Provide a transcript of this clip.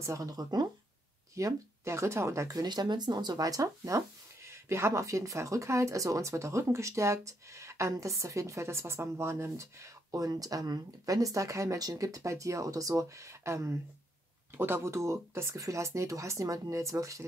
Unseren Rücken. Hier, der Ritter und der König der Münzen und so weiter. Ne? Wir haben auf jeden Fall Rückhalt, also uns wird der Rücken gestärkt. Das ist auf jeden Fall das, was man wahrnimmt. Und wenn es da keinen Menschen gibt bei dir oder so, oder wo du das Gefühl hast, nee, du hast niemanden jetzt wirklich, der